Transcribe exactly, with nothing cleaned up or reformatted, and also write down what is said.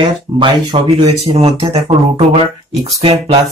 By সবই রয়েছে এর মধ্যে। দেখো, root over x square plus.